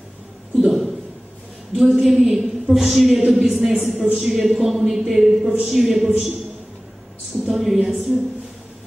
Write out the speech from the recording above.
Kudo. Duhet kemi përfshirje të biznesit, përfshirje të komunitetit, përfshirje, përfshirje. S'kupton njeri asgjë.